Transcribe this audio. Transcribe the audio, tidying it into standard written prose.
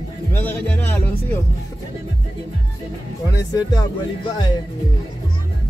Nimeweza kaja nalo sio? Kaona isiwe tabu alivae tu.